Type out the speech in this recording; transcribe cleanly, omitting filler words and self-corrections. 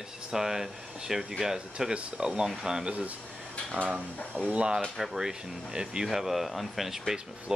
Just thought I'd share with you guys. It took us a long time. This is a lot of preparation. If you have an unfinished basement floor.